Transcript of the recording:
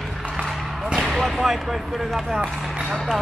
Onneksi tulee paikkoja, pyritään tehdä. Näyttää.